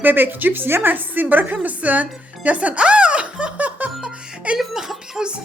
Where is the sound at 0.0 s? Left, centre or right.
Right.